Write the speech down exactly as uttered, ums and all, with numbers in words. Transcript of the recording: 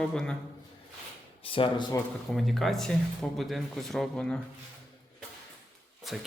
Зроблена. Вся розводка комунікацій по будинку зроблена. Це